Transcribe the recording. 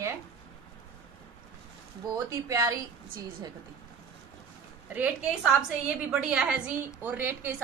है, बहुत ही प्यारी चीज है कति। रेट के हिसाब से ये भी बढ़िया है जी, और रेट के हिसाब।